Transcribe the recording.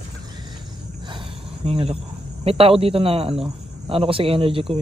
Hingal ako. May tao dito na ano kasi energy ko.